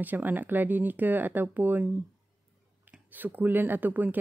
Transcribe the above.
Macam anak keladi ni ke, ataupun sukulen ataupun.